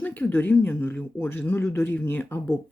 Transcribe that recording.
Дорівнює нулю. Отже, нулю дорівнює або